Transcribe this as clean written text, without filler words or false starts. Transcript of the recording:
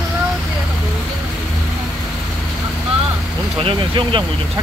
클라우드에서 놀기는 괜찮아. 아까 오늘 저녁엔 수영장 물 좀.